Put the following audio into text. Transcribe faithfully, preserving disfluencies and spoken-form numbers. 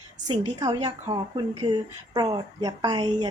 สิ่งที่เขาอยากขอคุณคือ โปรดอย่าไปอย่า